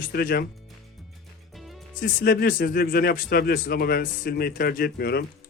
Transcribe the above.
Değiştireceğim. Siz silebilirsiniz. Direkt üzerine yapıştırabilirsiniz ama ben silmeyi tercih etmiyorum.